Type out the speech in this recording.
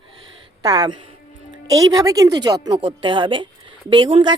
তা এইভাবে কিন্তু যত্ন করতে হবে বেগুন গাছ।